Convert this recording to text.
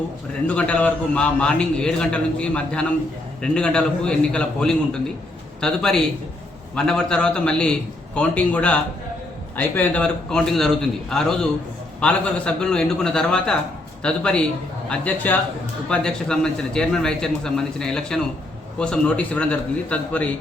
2 గంటల వరకు మార్నింగ్ 7 గంటల నుంచి మధ్యాహ్నం 2 గంటలకు ఎన్నికల పోలింగ్ ఉంటుంది. తదుపరి 1 అవర్ తర్వాత మళ్ళీ కౌంటింగ్ కూడా అయిపోయేంత వరకు కౌంటింగ్ జరుగుతుంది. ఆ రోజు పాలకవర్గ సభ్యులను ఎన్నుకున్న తర్వాత తదుపరి అధ్యక్ష, ఉపాధ్యక్షకు సంబంధించిన chairman, vice chairman సంబంధించిన ఎలక్షన్ కోసం నోటీస్ ఇవ్వడం జరుగుతుంది. తదుపరి.